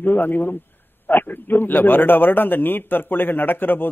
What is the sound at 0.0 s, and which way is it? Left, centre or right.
A man's voice, left.